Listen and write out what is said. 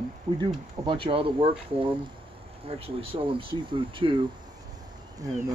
We do a bunch of other work for them. I actually sell them seafood too. And